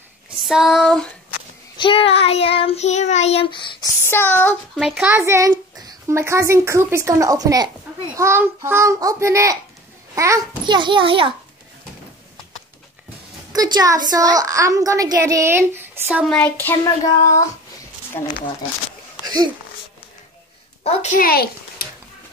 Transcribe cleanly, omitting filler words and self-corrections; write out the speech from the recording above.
So here I am, here I am. So my cousin Coop is gonna open it. Open it. Hong, Hong, open it. Huh? Here, here, here. Good job. So I'm gonna get in. So my camera girl is gonna go there. Okay.